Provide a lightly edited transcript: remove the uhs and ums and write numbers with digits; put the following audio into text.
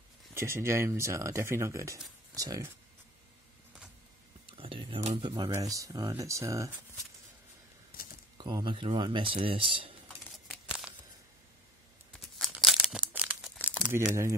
Jesse and James are definitely not good. So I don't even know where to put my rares. Alright, let's God, I'm making the right mess of this. Video's only